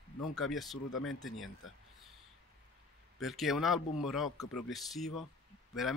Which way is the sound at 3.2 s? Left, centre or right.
Centre.